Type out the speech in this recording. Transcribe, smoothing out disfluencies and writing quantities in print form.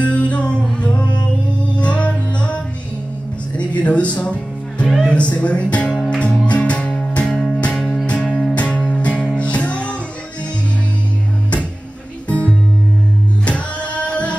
You don't know what love means. Any of you know this song? You want to sing with me?